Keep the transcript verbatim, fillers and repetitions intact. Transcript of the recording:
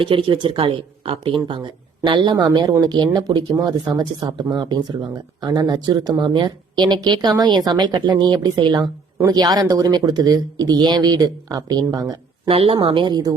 அடுக்கி அடுக்கி வச்சிருக்காளே அப்படின்பாங்க. நல்ல மாமியார் உனக்கு என்ன பிடிக்குமோ அது சமைச்சு சாப்பிடுமா அப்படின்னு சொல்லுவாங்க. ஆனா நச்சுறுத்து மாமியார், என்னை கேட்காம என் சமையல் கட்டுல நீ எப்படி செய்யலாம், உனக்கு யார் அந்த உரிமை கொடுத்தது, இது என் வீடு அப்படின்பாங்க. நல்ல மாமியார் இது.